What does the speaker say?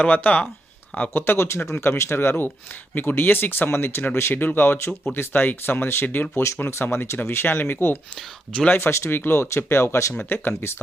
తర్వాత కొత్తగా వచ్చినటువంటి కమిషనర్ గారు మీకు డిఎస్సికి సంబంధించినటువంటి షెడ్యూల్ కావచ్చు, పూర్తి స్థాయికి సంబంధించిన షెడ్యూల్, పోస్ట్ పోన్కి సంబంధించిన విషయాల్ని మీకు జూలై ఫస్ట్ వీక్లో చెప్పే అవకాశం అయితే కనిపిస్తుంది.